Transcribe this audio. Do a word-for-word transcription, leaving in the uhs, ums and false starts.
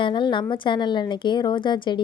Channel. நம்ம சேனலில் இன்றைக்கி ரோஜா செடி.